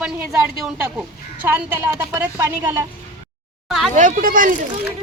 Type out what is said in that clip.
आपण हे झाड देऊन टाकू छान. त्याला आता परत पाणी घाला. कुठं पाणी?